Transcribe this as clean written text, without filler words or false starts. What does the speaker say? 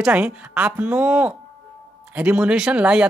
चाहिँ आफ्नो रिमुनेसनलाई।